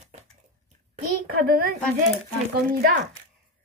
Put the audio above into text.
이 카드는 이제 제 겁니다.